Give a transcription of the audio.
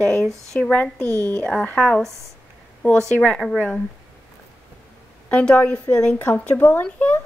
Days. She rent the house. Well, she rent a room. And are you feeling comfortable in here?